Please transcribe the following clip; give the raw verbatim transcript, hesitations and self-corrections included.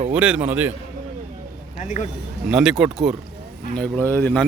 ఊరేది మనది? నందికొట్కూర్. ఇప్పుడు ఇది నంది.